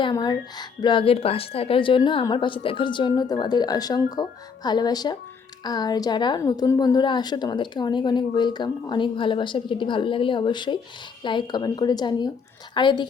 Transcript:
আমার ব্লগের পাশে থাকার জন্য, আমার পাশে থাকার জন্য তোমাদের অসংখ্য ভালোবাসা। আর যারা নতুন বন্ধুরা আসো, তোমাদেরকে অনেক অনেক welcome, অনেক ভালোবাসা। ভিডিওটি ভালো লাগলে অবশ্যই লাইক কমেন্ট করে জানিও। আর এদিকে।